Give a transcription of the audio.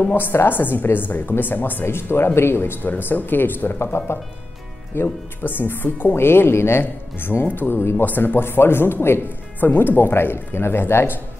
Eu mostrasse as empresas para ele. Comecei a mostrar a editora Abril, a editora não sei o quê, editora papapá. E eu, tipo assim, fui com ele, né, junto e mostrando o portfólio junto com ele. Foi muito bom para ele, porque na verdade